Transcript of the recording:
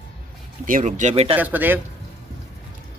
देव रुक जा बेटा, इसको देव।